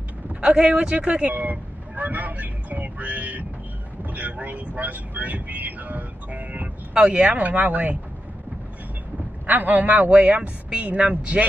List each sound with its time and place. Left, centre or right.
0.4 s speech: right
1.3 s vehicle: right
6.9 s speech: centre
7.3 s speech: right
9.5 s speech: right